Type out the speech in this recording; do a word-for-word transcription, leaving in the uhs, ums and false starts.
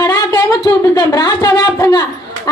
తడాకేమో చూపిద్దాం రాష్ట్ర వ్యాప్తంగా.